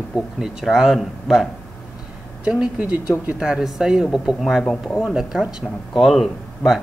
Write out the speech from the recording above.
ពោះគ្នាច្រើនបាទ។ អញ្ចឹងនេះគឺជាជោគជតារាសីរបស់ពុកម៉ែបងប្អូនដែលកើតឆ្នាំកុរបាទ។